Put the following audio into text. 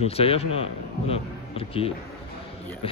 Þú vilt segja svona, var ekki.